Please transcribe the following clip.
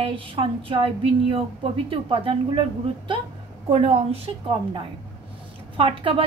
সঞ্চয়, বিনিয়োগ প্রভৃতি উপাদানগুলোর গুরুত্ব কোনো অংশে কম নয়। ফাটকা।